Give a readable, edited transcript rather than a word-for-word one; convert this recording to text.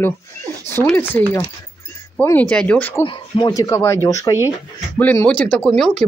С улицы ее. Помните одежку? Мотикова одежка ей. Блин, мотик такой мелкий.